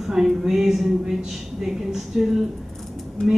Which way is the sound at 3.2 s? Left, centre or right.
Centre.